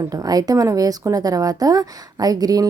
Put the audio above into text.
అయితే మనం వేసుకున్న తర్వాత అవి గ్రీన్.